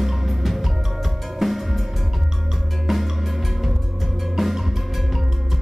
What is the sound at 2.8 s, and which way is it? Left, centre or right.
Music, centre.